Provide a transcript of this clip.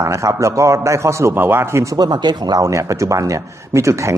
นะครับแล้วก็ได้ข้อสรุปมาว่าทีมซูเปอร์มาร์เก็ตของเราเนี่ยปัจจุบันเนี่ยมีจุดแข็ง